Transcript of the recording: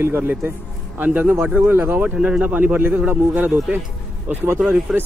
कर लेते हैं। अंदर में वाटर कूलर लगा हुआ, ठंडा ठंडा पानी भर लेते हैं, थोड़ा मुंह वगैरह धोते हैं, उसके बाद थोड़ा रिफ्रेश।